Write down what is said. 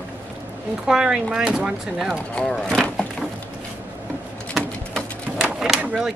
Inquiring minds want to know. All right. They did really